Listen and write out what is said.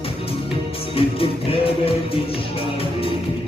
Скільки в тебе печалі.